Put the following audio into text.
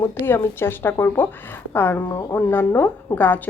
মধ্যেই আমি চেষ্টা করব আর অন্যান্য গাছ।